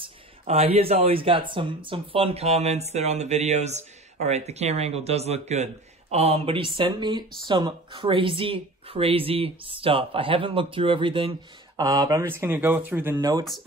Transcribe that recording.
He has always got some fun comments that are on the videos. All right, the camera angle does look good. But he sent me some crazy, crazy stuff. I haven't looked through everything, but I'm just going to go through the notes.